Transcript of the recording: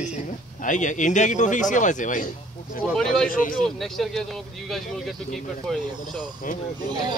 आई गया। इंडिया की ट्रॉफी किसके पास है भाई? वो बड़ी वाली ट्रॉफी वो नेक्स्ट ईयर के तो you guys will get to keep it for a year. So.